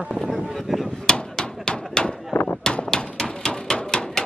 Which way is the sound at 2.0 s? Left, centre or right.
Left.